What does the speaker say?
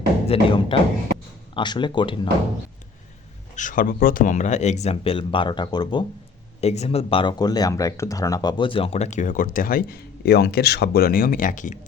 যে নিয়মটা আসলে কঠিন নয়। সর্বপ্রথম আমরা এক্সাম্পল 12টা করব। এক্সাম্পল 12 করলে আমরা একটু ধারণা পাবো যে অঙ্কটা কীভাবে করতে হয়। এই অঙ্কের সবগুলো নিয়ম একই।